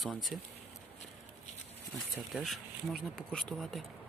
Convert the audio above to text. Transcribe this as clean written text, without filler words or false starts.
Сонці. Ось ця теж можна покуштувати.